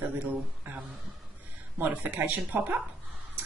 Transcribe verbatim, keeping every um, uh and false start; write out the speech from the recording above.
The little um, modification pop-up.